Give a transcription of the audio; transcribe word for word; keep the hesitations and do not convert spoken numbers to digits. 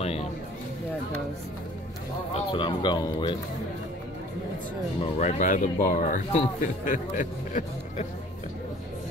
Plan. Yeah, it does. That's what I'm going with. Me too. I'm going right by the bar.